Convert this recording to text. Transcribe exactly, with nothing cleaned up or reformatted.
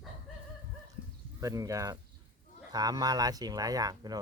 เพิ่นก็ ถามมาหลายสิ่งหลายอย่างพี่น้อง.